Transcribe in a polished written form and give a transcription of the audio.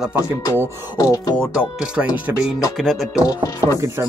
Motherfucking four or four Doctor Strange to be knocking at the door, smoking so.